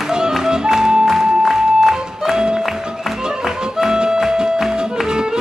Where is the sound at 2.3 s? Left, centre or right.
Right.